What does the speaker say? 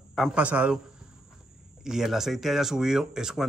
Han pasado y el aceite haya subido, es cuando